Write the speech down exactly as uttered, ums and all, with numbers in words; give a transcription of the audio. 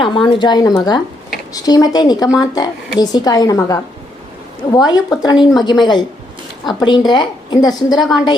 ராமானுஜாய நமக. ஸ்ரீமதே நிகமாந்த தேசிகாய நமக. வாயுபுத்திரனின் மகிமைகள் அப்படின்ற இந்த சுந்தரகாண்ட.